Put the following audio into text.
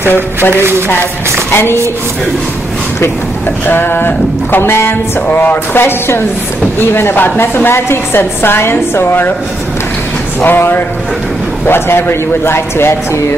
So whether you have any comments or questions even about mathematics and science or whatever you would like to add to.